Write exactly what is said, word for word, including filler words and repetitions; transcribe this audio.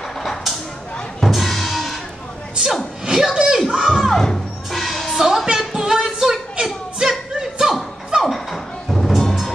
众兄弟，准备背水一战，走走。